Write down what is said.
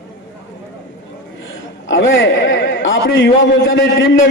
હવે આપણી યુવા મોરચાની ટીમને.